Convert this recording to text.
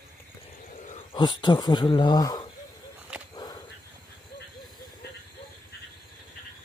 Astagfirullah.